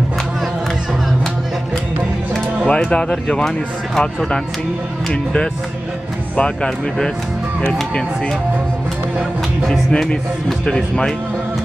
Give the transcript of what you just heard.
While the other Jawan is also dancing in dress, Pak Army dress, as you can see. His name is Mr. Ismail.